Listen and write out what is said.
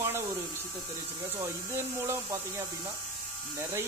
ஒரு விஷயத்தை தெரிவிச்சிருக்காங்க. ஸோ இதன் மூலம் பார்த்தீங்க அப்படின்னா நிறைய.